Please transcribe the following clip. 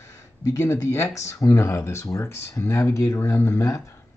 Begin at the X, we know how this works. Navigate around the map.